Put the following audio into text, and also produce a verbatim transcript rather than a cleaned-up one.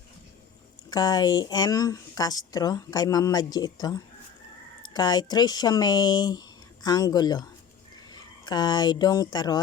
Kay M. Castro, kay Mama G ito. Kay Trisha May Angulo. Kay Dong Tarot.